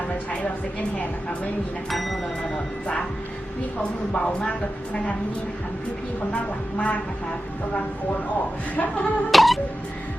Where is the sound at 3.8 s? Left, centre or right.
Centre.